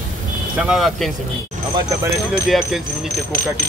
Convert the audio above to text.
Esangaka 15 minutes. Mama, taba na bino deya 15 minutes ekokaki.